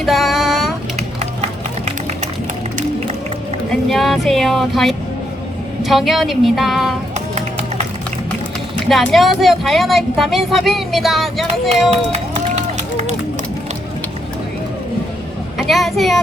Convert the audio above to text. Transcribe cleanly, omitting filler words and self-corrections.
안녕하세요. 정혜원입니다. 네, 안녕하세요. 다이아나의 비타민 사빈입니다. 안녕하세요. 안녕하세요.